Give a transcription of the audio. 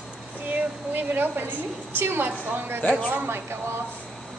If you leave it open too much longer, the alarm might go off.